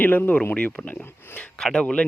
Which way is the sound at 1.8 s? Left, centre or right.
Left.